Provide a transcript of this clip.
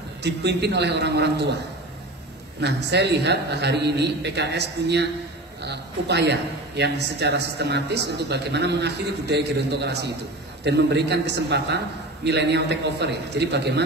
Dipimpin oleh orang-orang tua. Nah, saya lihat hari ini PKS punya upaya yang secara sistematis untuk bagaimana mengakhiri budaya gerontokrasi itu dan memberikan kesempatan millennial takeover ya. Jadi bagaimana